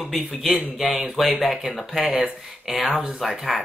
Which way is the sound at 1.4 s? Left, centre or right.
Centre.